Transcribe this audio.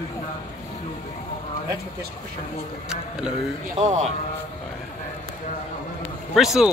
That's what this question is. Hello. Hi. Bristol.